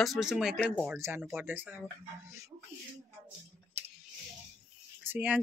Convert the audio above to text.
10 बजी म एक्लै घर जानु पर्दैछ अब। सो यहाँ।